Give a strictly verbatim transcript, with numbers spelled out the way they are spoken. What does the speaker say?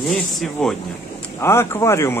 Не сегодня. А аквариумы.